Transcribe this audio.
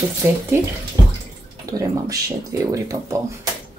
Peti. Torej imam še 2 uri pa pol.